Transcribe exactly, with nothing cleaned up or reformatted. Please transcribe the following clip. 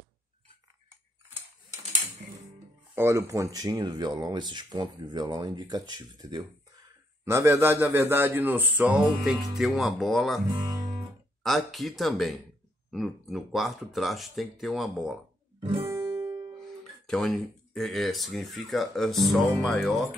Olha o pontinho do violão, esses pontos de violão é indicativo, entendeu? Na verdade, na verdade, no sol tem que ter uma bola aqui também. No, no quarto traste tem que ter uma bola. Que é onde é, é, significa sol maior.